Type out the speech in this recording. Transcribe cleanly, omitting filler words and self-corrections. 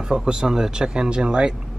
Focus on the check engine light.